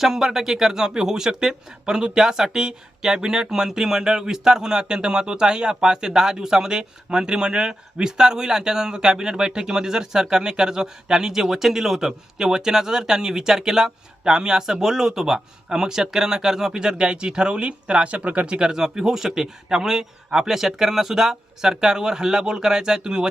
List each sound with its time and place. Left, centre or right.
0.0 s speech: centre; by 18.7 s right
18.7 s speech: centre